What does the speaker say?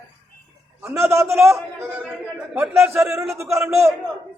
అన్నదాతలు ఫర్టిలైజర్ ఎరువుల దుకాణంలో.